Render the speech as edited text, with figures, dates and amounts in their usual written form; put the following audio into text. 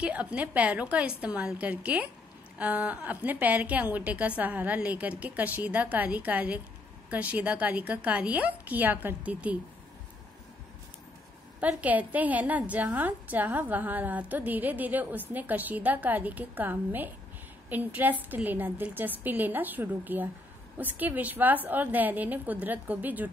कि अपने पैरों का इस्तेमाल करके, अपने पैर के अंगूठे का सहारा लेकर के कशीदाकारी का कार्य किया करती थी। पर कहते हैं ना, जहाँ चाह वहाँ राह, तो धीरे धीरे उसने कशीदाकारी के काम में इंटरेस्ट लेना, दिलचस्पी लेना शुरू किया। उसके विश्वास और धैर्य ने कुदरत को भी।